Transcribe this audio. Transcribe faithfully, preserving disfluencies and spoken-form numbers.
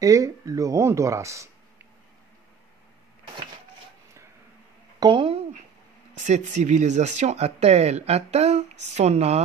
Et le Honduras. Quand cette civilisation a-t-elle atteint son